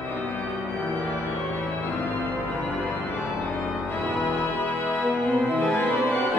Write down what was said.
(no speech)